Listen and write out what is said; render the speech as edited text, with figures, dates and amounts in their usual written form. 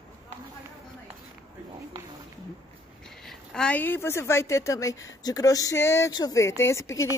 Aí você vai ter também de crochê, deixa eu ver, tem esse pequenininho.